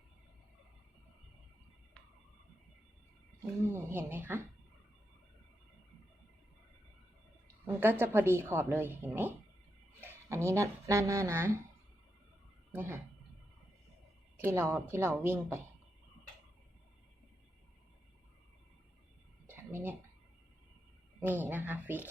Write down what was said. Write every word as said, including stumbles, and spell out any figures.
อืมเห็นไหมคะ มันก็จะพอดีขอบเลยเห็นไหม อันนี้ด้านหน้าหน้านะ นี่ค่ะ ที่เราที่เราวิ่งไป ชัดไหมเนี่ย นี่นะคะฟรี